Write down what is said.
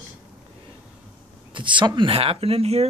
Did something happen in here?